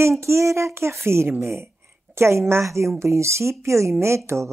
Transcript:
Quienquiera que afirme que hay más de un principio y método.